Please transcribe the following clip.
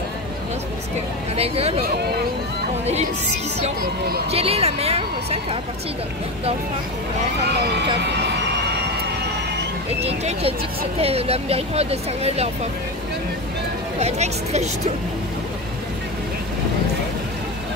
Non, c'est parce qu'à l'école, on a eu une discussion. Quelle est la meilleure recette à partir d'enfants pour l'enfant dans le cap? Il y a quelqu'un qui a dit que c'était l'hamburger de cervelle d'enfant. Patrick, c'est très juteux.